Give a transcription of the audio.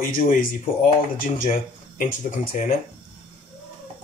What you do is you put all the ginger into the container.